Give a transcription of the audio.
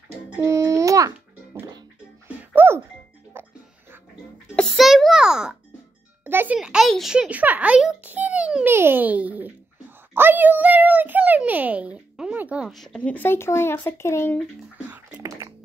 Mwah. Ooh. Say what? There's an ancient shrine. Are you kidding me? Are you literally killing me? Oh my gosh. I didn't say killing, I said kidding.